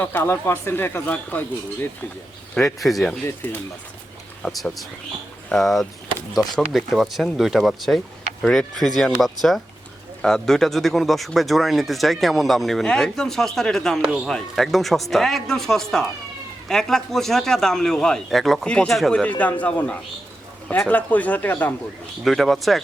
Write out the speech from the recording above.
Colour পার্সেন্টের একটা জাত কয় গরু, red Friesian. Red Friesian. Red Friesian বাচ্চা। আচ্ছা আচ্ছা, দর্শক দেখতে পাচ্ছেন দুইটা বাচ্চাই রেড ফ্রিজিয়ান বাচ্চা। দুইটা যদি কোনো দর্শক ভাই জোড়ায় নিতে চায় কেমন দাম নেবেন ভাই? একদম সস্তা রেটে দাম নেবো ভাই। একদম সস্তা? একদম সস্তা, 1,25,000 টাকা দাম নেবো ভাই। 1,25,000। 30 আর 35 দাম চাবো না, 1,25,000 টাকা দাম পড়বে। দুইটা বাচ্চা।